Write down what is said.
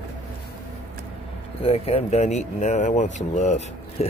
Like, I'm done eating now. I want some love.